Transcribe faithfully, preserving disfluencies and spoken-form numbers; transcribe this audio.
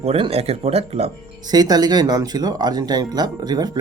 করেন একের পর এক ক্লাব। সেই তালিকায় নাম ছিল Argentine club river.